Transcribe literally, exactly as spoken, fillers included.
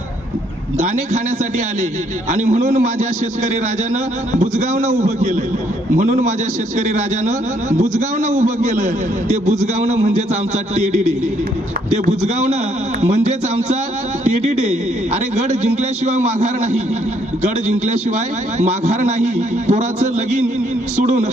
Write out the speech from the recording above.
दाणे खाण्यासाठी आले आणि म्हणून माझ्या शेतकरी राजानं बुजगावनं उभं केलं. म्हणून माझ्या शेतकरी राजानं बुजगावनं उभं केलं. ते बुजगावणं म्हणजेच आमचा टेडी डे. ते बुजगावणं म्हणजेच आमचा टेडी डे. अरे, गड जिंकल्याशिवाय माघार नाही, गड जिंकल्याशिवाय माघार नाही. पोराचं लगीन सोडून.